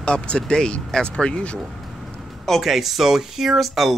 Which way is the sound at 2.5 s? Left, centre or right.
Centre.